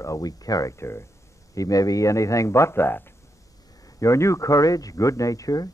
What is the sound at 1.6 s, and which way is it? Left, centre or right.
Speech, left.